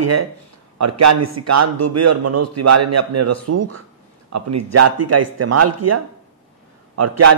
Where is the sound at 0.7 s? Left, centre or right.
Right.